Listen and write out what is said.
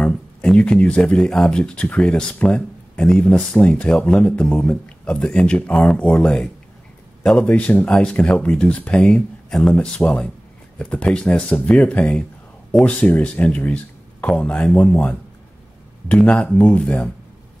And you can use everyday objects to create a splint and even a sling to help limit the movement of the injured arm or leg. Elevation and ice can help reduce pain and limit swelling. If the patient has severe pain or serious injuries, call 911. Do not move them.